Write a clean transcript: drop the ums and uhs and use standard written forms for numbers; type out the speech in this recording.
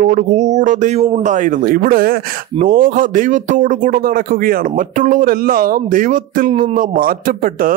കൂടെ ദൈവമുണ്ടായിരുന്നു. ഇവിടെ നോഹ ദൈവത്തോടു കൂടെ നടക്കുകയാണ്. മറ്റുള്ളവരെല്ലാം ദൈവത്തിൽ നിന്ന് മാറ്റപ്പെട്ട്.